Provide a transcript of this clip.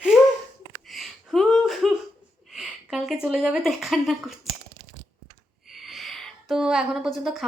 হু, কালকে চলে যাবে তাই কান্না করছে। তো এখনো পর্যন্ত।